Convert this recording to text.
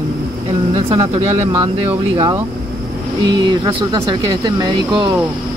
En el sanatorio alemán de Obligado, y resulta ser que este médico